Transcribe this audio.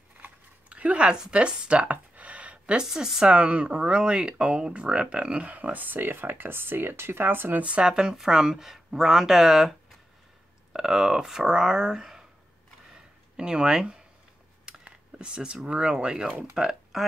Who has this stuff? This is some really old ribbon. Let's see if I can see it. 2007 from Rhonda Farrar. Anyway, this is really old, but I